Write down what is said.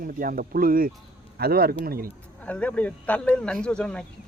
பத்தியா அந்த புழு அதுவாக இருக்கும்னு நினைக்கிறேன். அதுதான் அப்படி தலையில் நஞ்சு வச்சோம் நக்கி.